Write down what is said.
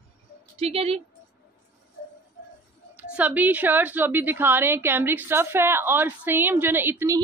ठीक है जी। सभी शर्ट्स जो अभी दिखा रहे हैं कैमरिक स्टफ है और सेम जो है ना इतनी ही।